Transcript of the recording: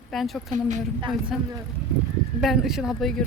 Ben çok tanımıyorum. O yüzden. Ben tanıyorum. Ben Işıl ablayı görüyorum.